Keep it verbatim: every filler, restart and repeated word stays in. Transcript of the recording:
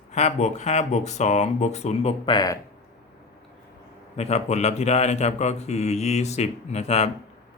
ห้าบวกห้าบวกสองบวกศูนย์บวกแปด นะครับผลลัพธ์ที่ได้นะครับก็คือ ยี่สิบ นะครับ